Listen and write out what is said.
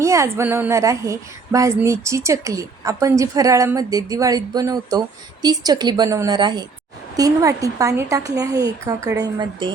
मी आज बनवणार आहे भाजणीची चकली. आपण जी फराळामध्ये दिवाळीत बनवतो तीच चकली बनवणार आहे. 3 वाटी पाणी टाकले आहे एका कढईमध्ये.